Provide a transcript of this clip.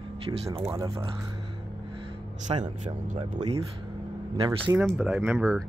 She was in a lot of silent films, I believe. Never seen them, but I remember.